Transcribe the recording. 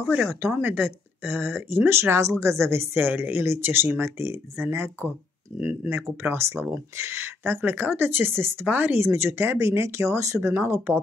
Govore o tome da imaš razloga za veselje ili ćeš imati za neku proslavu. Dakle, kao da će se stvari između tebe i neke osobe malo